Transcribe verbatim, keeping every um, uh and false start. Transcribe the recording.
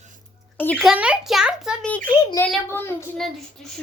Yıkanırken tabii ki lelebonun içine düştü.